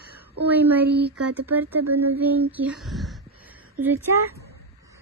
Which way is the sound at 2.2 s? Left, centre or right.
Centre.